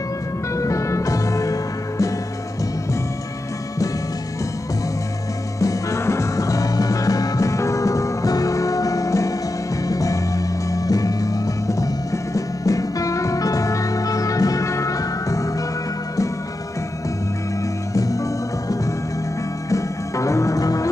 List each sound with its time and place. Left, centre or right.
0.6 s music: left
5.6 s music: left
17.9 s music: left
19.7 s music: left